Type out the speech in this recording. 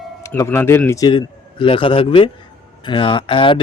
আপনাদের নিচে লেখা থাকবে অ্যাড।